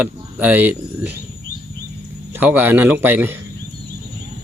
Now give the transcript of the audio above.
ไอ้ เขาก็อันนั้นลงไปไหม